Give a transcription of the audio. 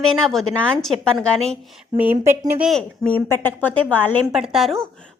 వదినా అని చెప్పాను. కానీ మేం పెట్టినవే, మేం పెట్టకపోతే వాళ్ళేం పెడతారు?